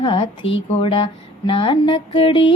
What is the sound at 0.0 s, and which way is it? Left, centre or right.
Mantra, left.